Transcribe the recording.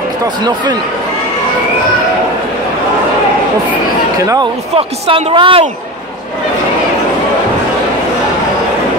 That's nothing. Oh, fucking hell, fucking stand around!